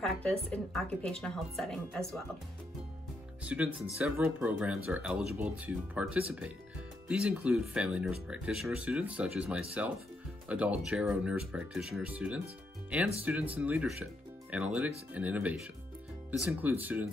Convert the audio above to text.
Practice in occupational health setting as well. Students in several programs are eligible to participate. These include family nurse practitioner students such as myself, adult gero nurse practitioner students, and students in leadership, analytics, and innovation. This includes students